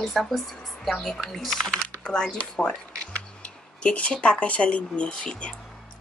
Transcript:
Avisar vocês, tem alguém com lixo pro lado de fora. O que que você tá com essa liguinha, filha?